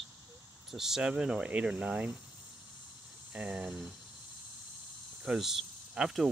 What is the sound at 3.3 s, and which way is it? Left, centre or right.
Speech, centre.